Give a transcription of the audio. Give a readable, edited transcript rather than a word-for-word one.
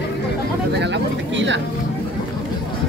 Regalamos tequila.